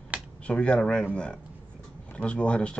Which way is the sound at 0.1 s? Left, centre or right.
Centre.